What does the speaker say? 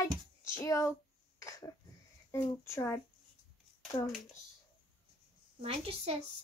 Joker and Dry Bones. Mine just says.